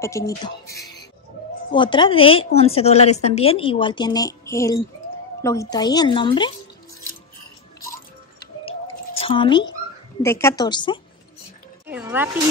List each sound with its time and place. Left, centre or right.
0.0 s a woman's voice: centre
9.2 s a woman's voice: centre
11.9 s music: centre